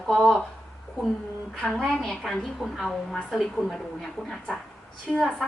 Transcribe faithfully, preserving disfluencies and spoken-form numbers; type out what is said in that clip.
ก็คุณครั้งแรกเนี่ยการที่คุณเอา master list คุณมาดูเนี่ยคุณอาจจะเชื่อสัก